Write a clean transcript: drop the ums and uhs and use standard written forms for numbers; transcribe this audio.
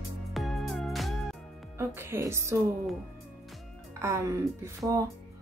Okay, so before